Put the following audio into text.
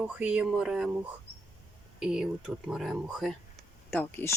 Трохи є маремух. І отут маремухи. Так, і